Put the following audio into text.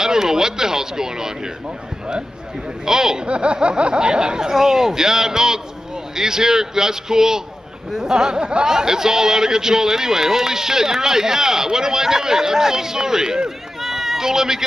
I don't know what the hell's going on here. What? Oh. Oh. Yeah, no, he's here. That's cool. It's all out of control anyway. Holy shit, you're right. Yeah, what am I doing? I'm so sorry. Don't let me get